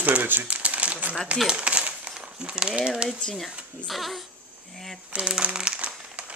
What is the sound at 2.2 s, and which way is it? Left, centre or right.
Speech, right.